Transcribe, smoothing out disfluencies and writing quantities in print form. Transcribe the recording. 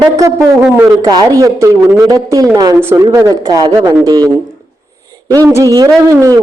நடக்கப் போகும் ஒரு காரியத்தை உன்னிடத்தில் நான் சொல்வதற்காக வந்தேன். இன்று இரவு நீ